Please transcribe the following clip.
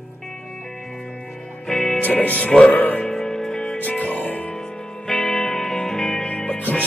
Till I swear to God.